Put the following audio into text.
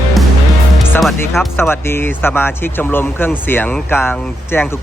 สวัสดีครับ สวัสดีสมาชิกชมรมเครื่องเสียงกลางแจ้งทุก